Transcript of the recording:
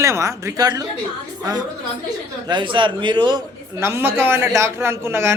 లేమా రికార్డులు? రవి సార్, మీరు నమ్మకమైన డాక్టర్ అనుకున్నా కానీ.